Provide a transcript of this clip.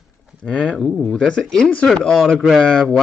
Yeah, ooh, that's an insert autograph.